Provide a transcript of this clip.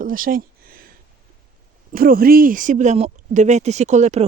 Лишень прогріється, будемо дивитися, коли.